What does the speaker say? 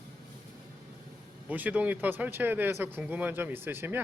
무시동 히터 설치에 대해서 궁금한 점 있으시면